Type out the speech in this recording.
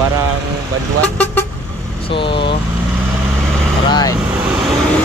Barang bantuan. So alright.